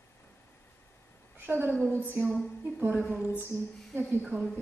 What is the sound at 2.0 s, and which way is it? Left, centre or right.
Speech, right.